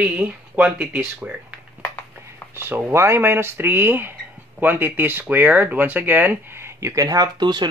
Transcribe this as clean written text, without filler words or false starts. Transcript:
Quantity squared. So y minus 3 quantity squared. Once again, you can have two